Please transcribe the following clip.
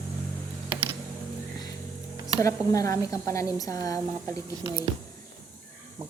Sarap pag marami kang pananim sa mga paligid mo eh.